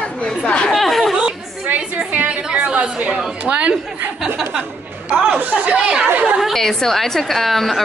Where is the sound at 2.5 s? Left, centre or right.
Centre.